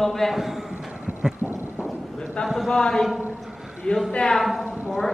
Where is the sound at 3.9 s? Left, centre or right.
Left.